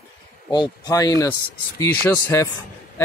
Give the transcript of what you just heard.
All Pinus species have